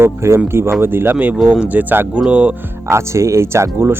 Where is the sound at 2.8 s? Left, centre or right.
Right.